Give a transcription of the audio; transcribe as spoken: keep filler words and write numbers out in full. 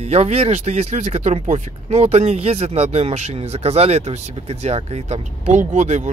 Я уверен, что есть люди, которым пофиг. Ну вот они ездят на одной машине, заказали этого себе Кодиака, и там полгода его.